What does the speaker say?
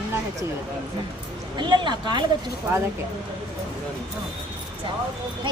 ಹಚ್ಚಿದೆ. ಅಲ್ಲಲ್ಲ, ಕಾಲ್ಗೆ ಹಚ್ಚಬೇಕು. ಪಾದಕ್ಕೆ. ಹಾಂ, ಸರಿ.